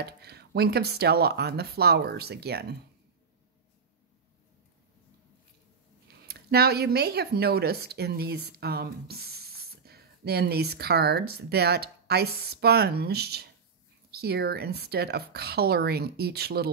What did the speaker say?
Wink of Stella on the flowers again. Now you may have noticed in these cards that I sponged here instead of coloring each little